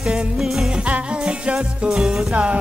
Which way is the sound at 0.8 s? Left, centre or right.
Centre.